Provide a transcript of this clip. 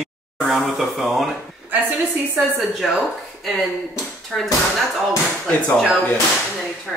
Around with a phone. As soon as he says a joke and turns around, that's all one clip. It's all, yeah. joke, And then he turns.